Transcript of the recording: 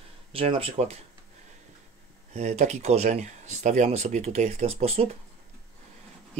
Że na przykład taki korzeń stawiamy sobie tutaj w ten sposób.